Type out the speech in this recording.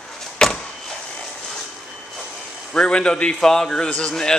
Rear window defogger. This is an